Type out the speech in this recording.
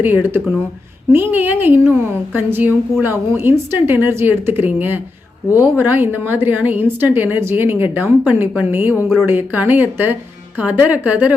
எடுத்துக்கணும். நீங்கள் ஏங்க இன்னும் கஞ்சியும் கூழாவும் இன்ஸ்டன்ட் எனர்ஜி எடுத்துக்கிறீங்க? ஓவராக இந்த மாதிரியான இன்ஸ்டன்ட் எனர்ஜியை நீங்கள் டம்ப் பண்ணி பண்ணி உங்களுடைய கணையத்தை கதற கதற.